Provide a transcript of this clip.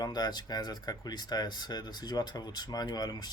Wyglądać. Gałęzatka kulista jest dosyć łatwa w utrzymaniu, ale musicie